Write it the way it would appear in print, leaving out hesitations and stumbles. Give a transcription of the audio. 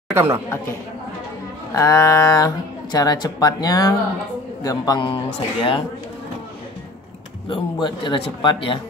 Rekam dong. Oke. Cara cepatnya gampang saja. Membuat cara cepat ya.